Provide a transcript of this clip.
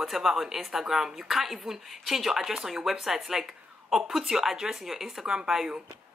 Whatever on Instagram. You can't even change your address on your website, like, or put your address in your Instagram bio.